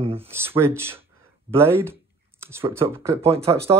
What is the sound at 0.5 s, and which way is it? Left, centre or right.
Speech, centre.